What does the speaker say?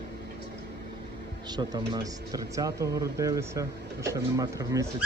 Що там у нас 30-го родилися, то ще нема 3 місяців.